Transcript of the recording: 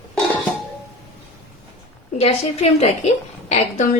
গ্যাসের ফ্লেমটাকে একদম